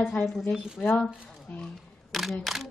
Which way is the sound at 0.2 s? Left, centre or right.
Centre.